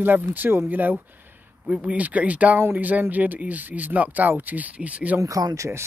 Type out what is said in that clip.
11 to him, you know. He's down, he's injured, he's knocked out, he's unconscious.